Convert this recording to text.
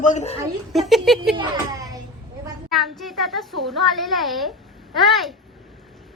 आमच्या इथं आता सोनू आलेला आहे. ऐ.